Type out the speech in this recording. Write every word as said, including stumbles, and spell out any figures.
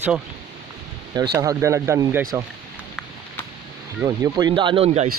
So, meron siyang hagdan-hagdan guys, oh. Yun, yun po yung daan nun guys.